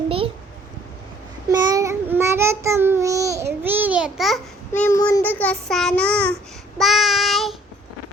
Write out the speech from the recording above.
మరొక వీడియోతో మీ ముందుకు వస్తాను. బాయ్.